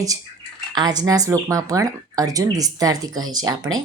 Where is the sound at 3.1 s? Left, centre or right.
Right.